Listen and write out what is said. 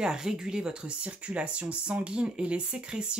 À réguler votre circulation sanguine et les sécrétions.